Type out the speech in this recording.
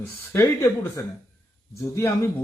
সেই ডেপুটেশনে যদি আমি